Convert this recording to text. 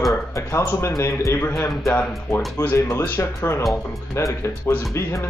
A councilman named Abraham Davenport, who was a militia colonel from Connecticut, was vehemently